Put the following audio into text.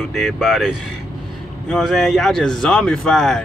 Dead bodies. You know what I'm saying? Y'all just zombified.